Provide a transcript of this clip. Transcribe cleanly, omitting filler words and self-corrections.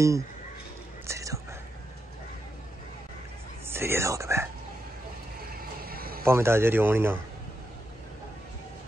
Serious ہو کے بہ۔ Serious ہو کے بہ۔ پاویں تاں جیڑی ہونی نا۔